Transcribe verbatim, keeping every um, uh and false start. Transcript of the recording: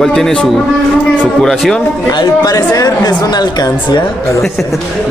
Igual tiene su, su curación. Al parecer es una alcancía, no lo sé.